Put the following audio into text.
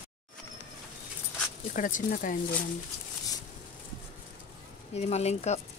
ఇక్కడ చిన్న కాయను చూడండి, ఇది మళ్ళీ ఇంకా.